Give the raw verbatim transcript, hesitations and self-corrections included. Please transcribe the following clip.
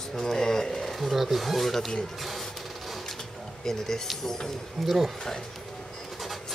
そのままオーロラビーム。オーロラビームエンドです。ドロー。はい。